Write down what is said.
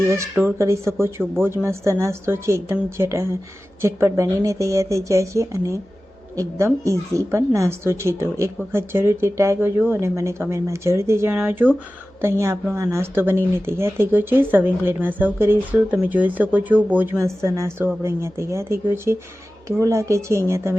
દિવસ સ્ટોર કરી શકો છો. બહુ જ મસ્ત નાસ્તો છે, એકદમ ઝટપટ બનીને તૈયાર થઈ જાય છે અને એકદમ ઇઝી પણ નાસ્તો છે. તો એક વખત જરૂરથી ટ્રાય કરજો અને મને કમેન્ટમાં જરૂરથી જણાવજો. તો અહીંયા આપણો આ નાસ્તો બનીને તૈયાર થઈ ગયો છે. સર્વિંગ પ્લેટમાં સર્વ કરીશું. તમે જોઈ શકો છો, બહુ જ મસ્ત નાસ્તો આપણો અહીંયા તૈયાર થઈ ગયો છે. કેવો લાગે છે અહીંયા તમે?